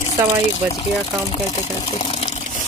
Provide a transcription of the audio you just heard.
1:15 बज गया काम करते करते।